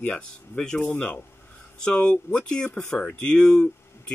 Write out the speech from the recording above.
Yes. Visual, no. So what do you prefer? Do you